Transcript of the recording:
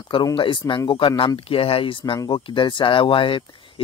करूंगा इस मैंगो का नाम क्या है, इस मैंगो किधर से आया हुआ है।